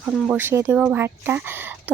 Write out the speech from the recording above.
এখন বসিয়ে দেবো ভাতটা। তো।